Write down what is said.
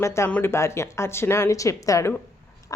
మా తమ్ముడి భార్య అర్చన అని చెప్తాడు.